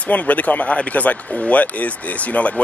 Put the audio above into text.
This one really caught my eye because, like, what is this? You know, like, what